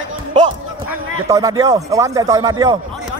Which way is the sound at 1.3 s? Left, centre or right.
Centre.